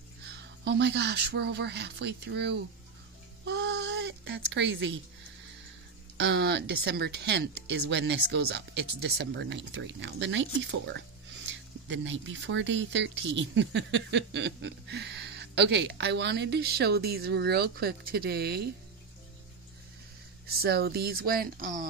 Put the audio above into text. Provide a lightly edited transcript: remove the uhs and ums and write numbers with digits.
Oh my gosh, we're over halfway through. What? That's crazy. December 10th is when this goes up. It's December 9th right now. The night before. The night before day 13. Okay, I wanted to show these real quick today. So these went on.